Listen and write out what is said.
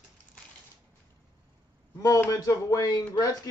Moment of Wayne Gretzky.